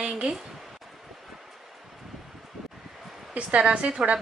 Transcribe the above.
इस तरह से थोड़ा।